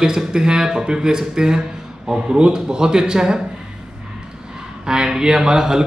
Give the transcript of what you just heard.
देख सकते हैं, पपी को देख सकते हैं और ग्रोथ बहुत ही अच्छा है। एंड ये हमारा हल्क।